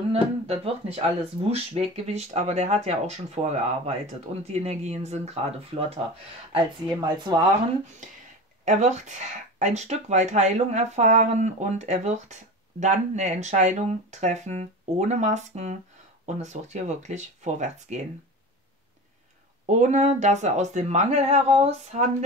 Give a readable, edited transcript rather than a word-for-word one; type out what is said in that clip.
Das wird nicht alles wusch weggewischt, aber der hat ja auch schon vorgearbeitet und die Energien sind gerade flotter, als sie jemals waren. Er wird ein Stück weit Heilung erfahren und er wird dann eine Entscheidung treffen, ohne Masken, und es wird hier wirklich vorwärts gehen. Ohne dass er aus dem Mangel heraus handelt.